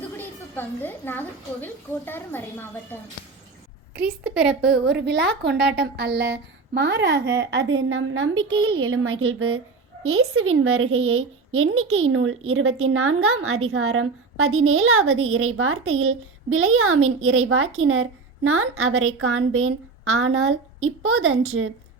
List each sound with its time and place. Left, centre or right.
0.2 s a child's voice: centre
4.4 s a woman's voice: centre
4.7 s a woman's voice: right
7.8 s a woman's voice: right
8.4 s a woman's voice: centre
8.8 s a woman's voice: right